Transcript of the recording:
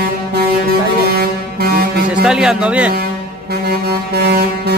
Y se está liando bien.